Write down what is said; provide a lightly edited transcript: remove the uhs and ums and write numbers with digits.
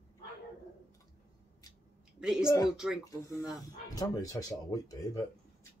But it is more drinkable than that. It don't really taste like a wheat beer, but